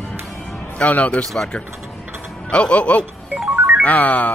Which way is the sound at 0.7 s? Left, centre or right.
Left.